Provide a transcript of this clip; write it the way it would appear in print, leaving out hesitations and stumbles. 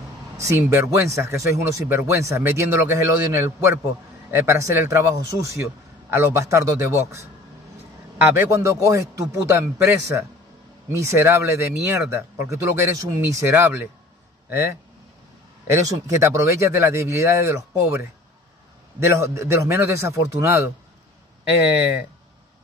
Sinvergüenzas, que sois unos sinvergüenzas, metiendo lo que es el odio en el cuerpo para hacer el trabajo sucio a los bastardos de Vox. A ver cuando coges tu puta empresa, miserable de mierda, porque tú lo que eres es un miserable, ¿eh? Eres un, que te aprovechas de las debilidades de los pobres, de los menos desafortunados.